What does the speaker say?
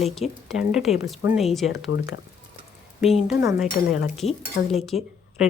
അതിലേക്ക് 2 table spoon നെയ്യ് ചേർത്ത് കൊടുക്കാം. വീണ്ടും നന്നായിട്ടൊന്ന് ഇളക്കി അതിലേക്ക്.